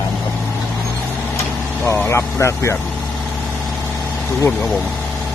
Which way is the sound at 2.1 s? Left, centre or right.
Left.